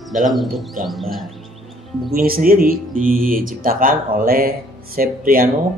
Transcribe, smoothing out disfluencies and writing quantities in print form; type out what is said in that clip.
Dalam bentuk gambar. Buku ini sendiri diciptakan oleh Sepriano